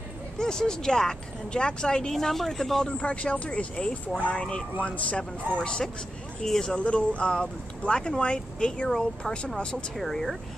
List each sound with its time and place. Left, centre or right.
0.4 s speech: centre
2.1 s speech: centre
3.0 s speech: left; by 6.7 s centre
6.7 s speech: left
9.9 s speech: centre